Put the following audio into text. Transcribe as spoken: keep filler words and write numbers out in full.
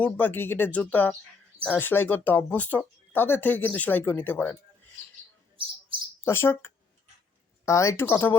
বা ক্রিকেটের জুতা সেলাই করতে অভ্যস্ত, তাদের থেকে কিন্তু সেলাই করে নিতে পারেন। দর্শক, একটু কথা বল।